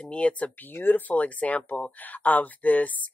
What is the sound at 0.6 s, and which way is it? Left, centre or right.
Speech, left.